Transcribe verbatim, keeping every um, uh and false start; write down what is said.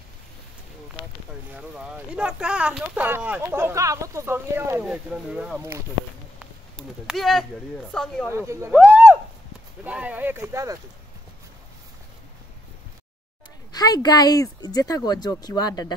Inoka. Ũkaga gũtũthũkia ũyũ. Thiĩ. Songi ũyũ. Ĩka ithathatũ. Hi guys, njĩtagwo Njoki wa Dada.